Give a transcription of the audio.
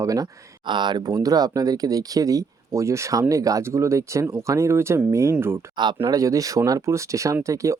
হবে না। আর বন্ধুরা, আপনাদেরকে দেখিয়ে দিই, ওই যে সামনে গাছগুলো দেখছেন, ওখানেই রয়েছে মেইন রোড। আপনারা যদি সোনারপুর স্টেশন থেকে